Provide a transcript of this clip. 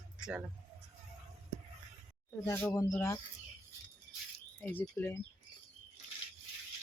চলো। তো দেখো বন্ধুরা, এই যে প্লেন।